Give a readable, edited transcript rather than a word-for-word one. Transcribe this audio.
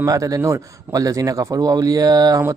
للنور والذين كفروا أولياءهم.